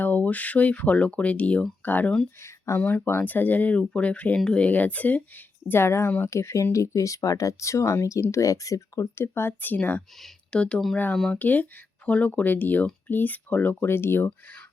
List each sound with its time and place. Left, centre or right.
0.0 s speech: left
5.6 s speech: left
6.1 s speech: left
6.3 s speech: left
9.1 s speech: left
10.5 s speech: centre
11.3 s speech: left
13.8 s speech: left